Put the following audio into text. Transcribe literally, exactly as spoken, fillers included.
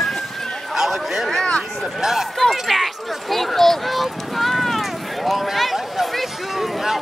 Alexander leading the pack. Go faster, people! Lawman Bike.